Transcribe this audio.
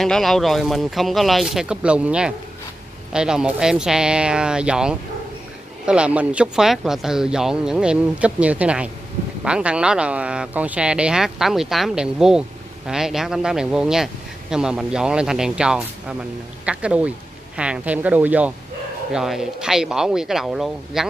Đã lâu rồi mình không có lên xe cúp lùn nha. Đây là một em xe dọn, tức là mình xuất phát là từ dọn những em cúp như thế này. Bản thân nó là con xe DH88 đèn vuông. Đấy, DH88 đèn vuông nha. Nhưng mà mình dọn lên thành đèn tròn, và mình cắt cái đuôi, hàng thêm cái đuôi vô, rồi thay bỏ nguyên cái đầu luôn, gắn.